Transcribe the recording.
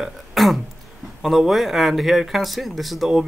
On the way, and here you can see this is the OBS.